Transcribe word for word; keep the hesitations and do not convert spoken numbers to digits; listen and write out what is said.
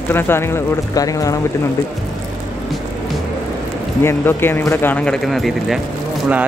ഇത്രയും സാധനങ്ങൾ ഇവിടെ കാര്യങ്ങൾ കാണാൻ പറ്റുന്നുണ്ട്. ഇനി എന്തൊക്കെയാണ് ഇവിടെ കാണാൻ കിടക്കുന്നത് അറിയത്തില്ല. നമ്മൾ.